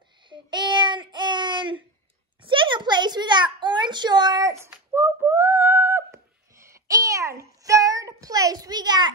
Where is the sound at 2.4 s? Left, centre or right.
Centre.